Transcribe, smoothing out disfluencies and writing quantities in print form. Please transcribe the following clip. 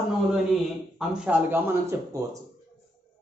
అంశాలుగా మనం చెప్పుకోవచ్చు.